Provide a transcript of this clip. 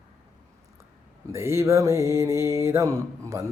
தெய்வமே நீதம்.